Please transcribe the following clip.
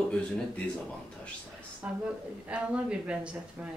Özünə dezavantaj saysın. Amma əla bir bənzətmə.